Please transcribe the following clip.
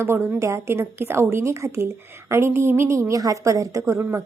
बनवून द्या, ते नक्कीच आवडीने खातील आणि नेहमी नेहमी हाच पदार्थ करून मागतील.